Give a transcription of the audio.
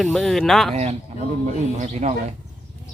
มื้ออื่นเนาะ แม่นเอามารุ่นมาอื่นให้พี่น้องเลย